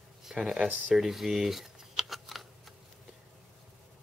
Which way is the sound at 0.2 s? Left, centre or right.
Centre.